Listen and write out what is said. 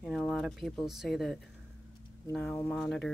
You know, a lot of people say that Nile monitor.